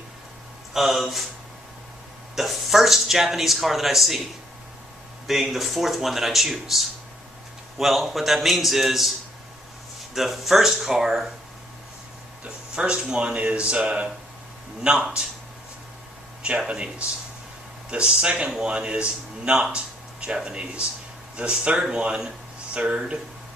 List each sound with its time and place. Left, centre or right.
0.7 s speech: centre
2.3 s speech: centre
5.2 s speech: centre
10.1 s speech: centre
12.7 s speech: centre
16.4 s speech: right
19.7 s a sound: right
20.4 s speech: centre